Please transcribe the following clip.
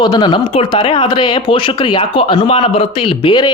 ಅದನ್ನ ನಂಬ್ಕೊಳ್ತಾರೆ. ಆದರೆ ಪೋಷಕರು ಯಾಕೋ ಅನುಮಾನ ಬರುತ್ತೆ, ಇಲ್ಲಿ ಬೇರೆ.